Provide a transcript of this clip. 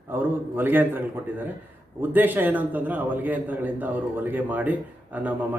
ಅವರು ಹೊಲಿಗೆ ಯಂತ್ರಗಳು ಕೊಟ್ಟಿದ್ದಾರೆ. ಉದ್ದೇಶ ಏನಂತಂದರೆ, ಆ ಹೊಲಿಗೆ ಯಂತ್ರಗಳಿಂದ ಅವರು ಹೊಲಿಗೆ ಮಾಡಿ ನಮ್ಮ.